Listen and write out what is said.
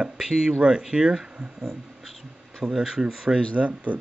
P right here, probably I should rephrase that, but